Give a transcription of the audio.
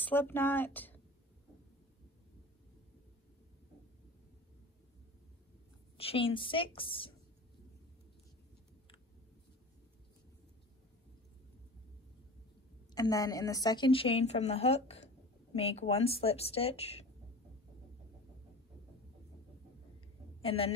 Slip knot, chain 6, and then in the second chain from the hook, make one slip stitch. In the